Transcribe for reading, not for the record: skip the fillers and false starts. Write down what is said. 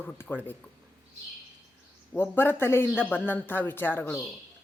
ಹುಟ್ಟಿಕೊಳ್ಬೇಕು. ಒಬ್ಬರ ತಲೆಯಿಂದ ಬಂದಂಥ ವಿಚಾರಗಳು.